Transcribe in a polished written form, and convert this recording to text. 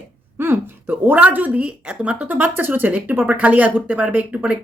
তো ওরা যদি, তোমারটা তো বাচ্চা ছোটো ছেলে, একটু পর পর খালি গায়ে ঘুরতে পারবে, একটু পরে।